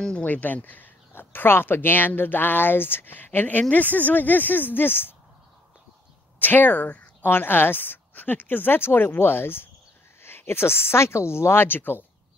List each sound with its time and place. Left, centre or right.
0.2 s speech: left
1.1 s speech: left
6.4 s speech: left
6.7 s speech: left
7.2 s a woman's voice: left